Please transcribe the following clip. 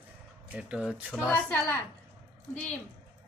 এটা ছোলা। ছোলা স্যালাড, ডিম।